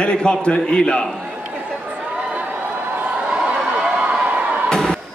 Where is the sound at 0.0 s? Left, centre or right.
Centre.